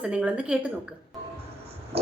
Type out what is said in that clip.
നിങ്ങളൊന്ന് കേട്ടു നോക്ക്.